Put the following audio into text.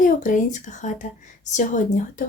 Українська хата. Сьогодні готуватимемо.